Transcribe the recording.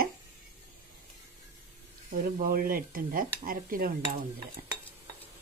ഒരു ബൗളിൽ ഇട്ടുണ്ട്. 1/2 കിലോ ഉണ്ടാവും ഇതിൽ.